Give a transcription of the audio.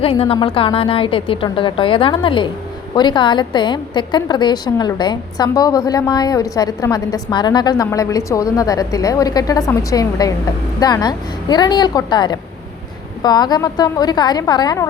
ഇന്ന് നമ്മൾ കാണാനായിട്ട് എത്തിയിട്ടുണ്ട് കേട്ടോ. ഏതാണെന്നല്ലേ, ഒരു കാലത്തെ തെക്കൻ പ്രദേശങ്ങളുടെ സംഭവബഹുലമായ ഒരു ചരിത്രം, അതിന്റെ സ്മരണകൾ നമ്മളെ വിളിച്ചോതുന്ന തരത്തിൽ ഒരു കെട്ടിട സമുച്ചയം ഇവിടെയുണ്ട്. ഇതാണ് ഇരണിയൽ കൊട്ടാരം. ഇപ്പോൾ ആകെ മൊത്തം ഒരു കാര്യം പറയാനുള്ളത്.